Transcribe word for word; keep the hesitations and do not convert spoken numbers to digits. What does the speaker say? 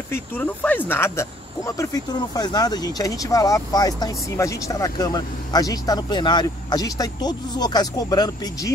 Prefeitura não faz nada. Como a prefeitura não faz nada, gente? A gente vai lá, faz, tá em cima, a gente tá na Câmara, a gente tá no plenário, a gente tá em todos os locais cobrando, pedindo.